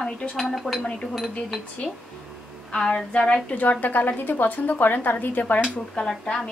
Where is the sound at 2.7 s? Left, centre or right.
Left.